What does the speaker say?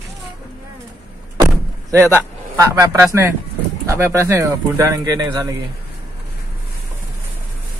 Saya tak pepres nih. Tak pepres nih bunda ning kene saniki.